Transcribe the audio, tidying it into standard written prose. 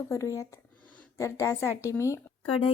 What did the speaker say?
करूयात. तर त्यासाठी मी कढई.